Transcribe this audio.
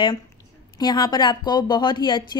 यहाँ पर आपको बहुत ही अच्छी।